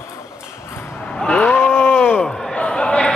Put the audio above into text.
Oh!